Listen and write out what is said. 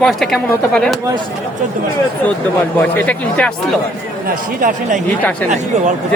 বয়সটা কেমন হতে পারে? 14 মাস। 14 মাস বয়স। এটা কি হিটে আসছিল? না, শীত আসে নাই। হিট আসে নাই। আসবে অল্প।